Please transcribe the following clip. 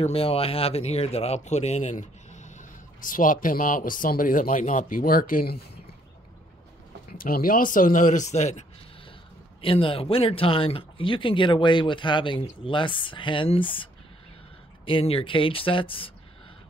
Male I have in here that I'll put in and swap him out with somebody that might not be working. You also notice that in the wintertime, you can get away with having less hens in your cage sets.